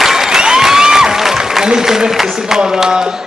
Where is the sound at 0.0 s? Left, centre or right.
Centre.